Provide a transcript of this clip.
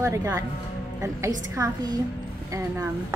I got an iced coffee and